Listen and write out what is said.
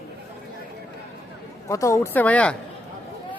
কত উঠছে ভাইয়া?